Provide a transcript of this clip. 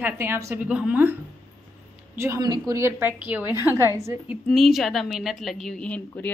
दिखाते हैं आप सभी को हम जो हमने कुरियर पैक किए हुए ना गाइस, इतनी ज़्यादा मेहनत लगी हुई है इन कुरियर।